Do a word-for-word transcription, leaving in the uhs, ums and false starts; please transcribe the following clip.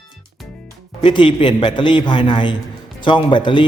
วิธีเปลี่ยนแบตเตอรี่ภายในช่องแบตเตอรี่